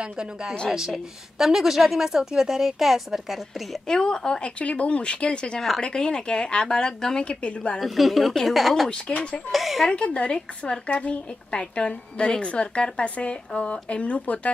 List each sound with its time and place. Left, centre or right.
0.0 s a woman's voice: centre
0.9 s a woman's voice: centre
3.8 s a woman's voice: centre
4.6 s a woman's voice: left
7.2 s a woman's voice: left
7.8 s a woman's voice: centre
9.0 s speech: left
9.5 s a woman's voice: centre
9.8 s a woman's voice: left